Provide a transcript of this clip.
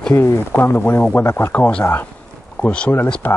Che quando volevo guardare qualcosa col sole alle spalle.